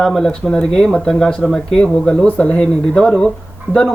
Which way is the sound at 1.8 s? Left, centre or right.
Centre.